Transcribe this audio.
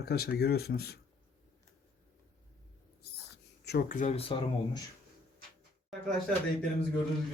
Arkadaşlar görüyorsunuz. Çok güzel bir sarım olmuş. Arkadaşlar deliklerimizi gördüğünüz gibi.